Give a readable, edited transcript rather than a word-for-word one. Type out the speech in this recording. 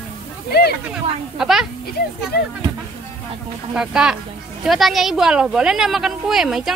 Apa? Kakak. Coba tanya ibu, Aloh, boleh ndak makan kue? Maicang.